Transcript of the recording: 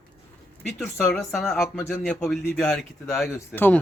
Bir tur sonra sana atmacanın yapabildiği bir hareketi daha göstereceğim. Tamam.